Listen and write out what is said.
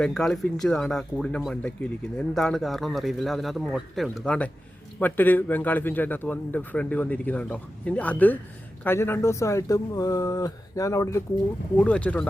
Bengali Finch താണ്ട ആ കൂടിന്റെ മണ്ടയ്ക്ക് ഇരിക്കുന്നത്. എന്താണ് കാരണം എന്നറിയില്ല. അതിനകത്ത് മുട്ടയുണ്ട്. താണ്ടേ മറ്റൊരു ബംഗാളി ഫിഞ്ച് അതിനകത്ത് വന്നിന്റെ ഫ്രണ്ടിൽ വന്നിരിക്കുന്നുണ്ടോ. ഇനി അത് കഴിഞ്ഞ 2 ദിവസമായിട്ടും ഞാൻ അവിടെ ഒരു കൂട് വെച്ചിട്ടുണ്ട്.